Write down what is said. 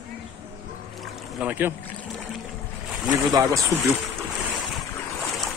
Tá vendo aqui? O nível da água subiu.